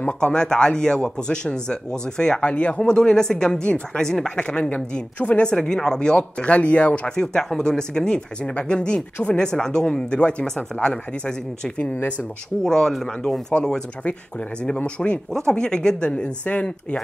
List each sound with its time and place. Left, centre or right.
0.2 s speech: centre
7.2 s speech: centre
11.9 s speech: left
12.6 s speech: centre
15.0 s speech: centre